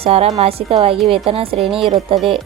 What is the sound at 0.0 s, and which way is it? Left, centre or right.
Speech, centre.